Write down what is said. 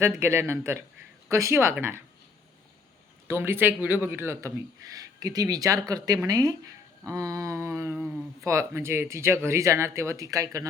गेल्यानंतर कशी वागणार? टोमरीचा एक व्हिडिओ बघितला होता मी, की ती विचार करते म्हणे, म्हणजे तिच्या घरी जाणार तेव्हा ती काय करणार.